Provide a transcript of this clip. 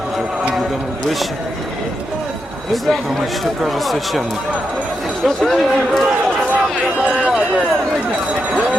Вже підійдемо ближче. Послухаємо, що каже священник.